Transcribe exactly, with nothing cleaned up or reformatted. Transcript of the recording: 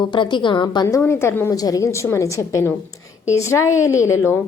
ప్రతిగా బంధువుని ధర్మము జరిగించుమని చెప్పెను. ఇజ్రాయేలీలలో.